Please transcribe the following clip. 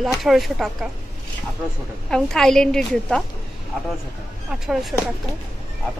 1800 টাকা। 1800 টাকা। এবং থাইল্যান্ডের জুতা। 1800 টাকা। 1800 টাকা।